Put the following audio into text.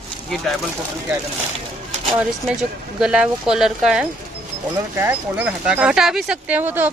ये dyeable cotton के item है। और इसमें जो गला है वो कॉलर का है। कॉलर का है, कॉलर हटा भी सकते हैं वो तो।